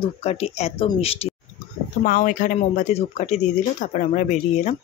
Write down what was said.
ধূপকাঠি এত মিষ্টি। তো মাও এখানে মোমবাতি ধূপকাঠি দিয়ে দিল, তারপর আমরা বেরিয়ে এলাম।